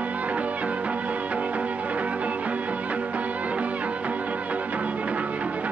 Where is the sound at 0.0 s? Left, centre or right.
Right.